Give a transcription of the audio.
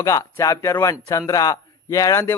Chapter 1 Chandra. ഏഴാം.